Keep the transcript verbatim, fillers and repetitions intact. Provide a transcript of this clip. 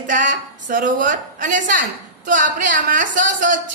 સરોવર અને શાંત. તો આપણે આમાં સ સ.